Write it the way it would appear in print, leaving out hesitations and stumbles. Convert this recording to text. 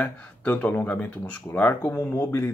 Tanto alongamento muscular como mobilidade.